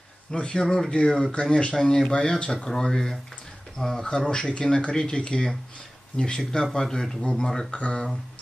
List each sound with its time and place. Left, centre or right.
0.3 s speech: centre
1.7 s speech: centre
7.7 s speech: left